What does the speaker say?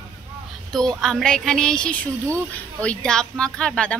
তো আমরা এখানে এসে শুধু ওই ডাব মাখা আর বাদাম।